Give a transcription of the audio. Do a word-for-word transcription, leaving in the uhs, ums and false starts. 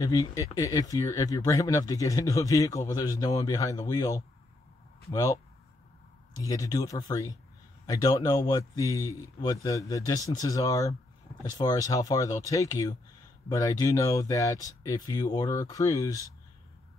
If you if you're if you're brave enough to get into a vehicle where there's no one behind the wheel, well, you get to do it for free. I don't know what the what the, the distances are as far as how far they'll take you, but I do know that if you order a cruise,